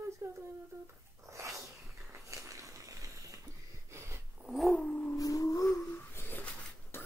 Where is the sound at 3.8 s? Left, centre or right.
Right.